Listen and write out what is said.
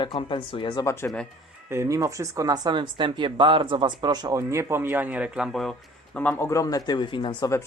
Rekompensuje, zobaczymy. Mimo wszystko na samym wstępie bardzo Was proszę o niepomijanie reklam, bo no mam ogromne tyły finansowe.